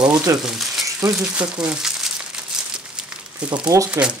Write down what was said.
А вот это вот, что здесь такое? Это плоское.